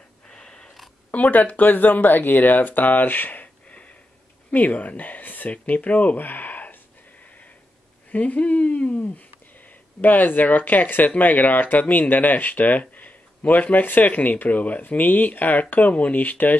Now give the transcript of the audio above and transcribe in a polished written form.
Mutatkozzon be, egérelvtárs! Mi van? Szökni próbálsz? Bezzeg, a kekszet megrágtad minden este. Most meg szökni próbálsz. Mi a kommunista?